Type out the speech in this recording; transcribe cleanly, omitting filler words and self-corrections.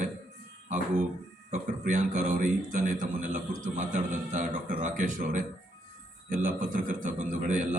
ಹಾಗೂ ಡಾಕ್ಟರ್ ಪ್ರಿಯಾಂಕಾರವರೇ, ಈಗ ತಾನೇ ತಮ್ಮನ್ನೆಲ್ಲ ಕುರಿತು ಮಾತಾಡಿದಂಥ ಡಾಕ್ಟರ್ ರಾಕೇಶ್ ಅವರೇ, ಎಲ್ಲ ಪತ್ರಕರ್ತ ಬಂಧುಗಳೇ, ಎಲ್ಲ.